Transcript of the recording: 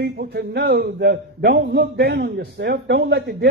People to know that don't look down on yourself. Don't let the devil